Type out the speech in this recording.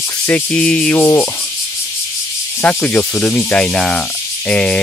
籍を削除するみたいな、